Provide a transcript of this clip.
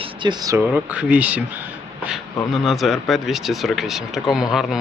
248. Повна назва РП 248. В такому гарному.